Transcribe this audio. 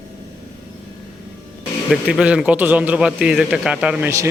দেখতে পেয়েছেন কত যন্ত্রপাতি, এই যে একটা কাটার মেশিন।